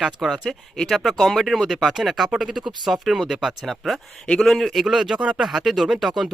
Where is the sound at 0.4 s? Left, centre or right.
Centre.